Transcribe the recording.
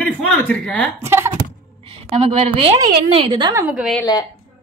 போனை வச்சிருக்க? நமக்கு வேற வேலை என்ன? இதுதான் நமக்கு வேலை.